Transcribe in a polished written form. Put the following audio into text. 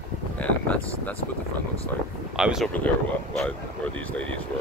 And that's what the front looks like. I was over there where these ladies were.